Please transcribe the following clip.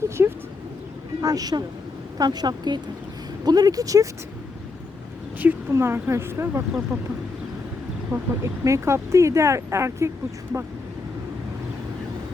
Çift. Aşağı. Tam şapkayı tak. Bunlar iki çift. Çift bunlar arkadaşlar. Bak bak bak bak. Bak bak ekmeği kaptı yedi erkek bu. Bak.